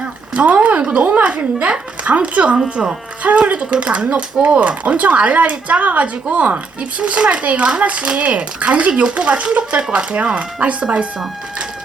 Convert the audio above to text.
이거 너무 맛있는데? 강추 강추. 칼로리도 그렇게 안 높고 엄청 알알이 작아가지고 입 심심할 때 이거 하나씩 간식 욕구가 충족될 것 같아요. 맛있어 맛있어.